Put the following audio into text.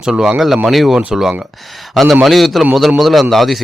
சொல்லுவாங்க, இல்லை மணியுகம்னு சொல்லுவாங்க. அந்த மணியுகத்தில் முதல் முதல்ல அந்த ஆதி.